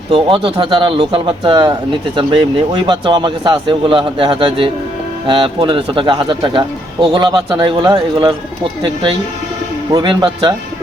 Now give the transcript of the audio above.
তো অযথা যারা লোকাল বাচ্চা নিতে চান বা এমনি ওই বাচ্চাও আমার কাছে আছে, ওগুলো দেখা যায় যে 1500 টাকা, 1000 টাকা, ওগুলা বাচ্চা না, এগুলার প্রত্যেকটাই প্রবীণ বাচ্চা।